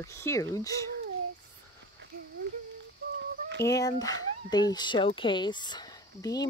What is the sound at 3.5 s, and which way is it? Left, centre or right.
Speech, centre.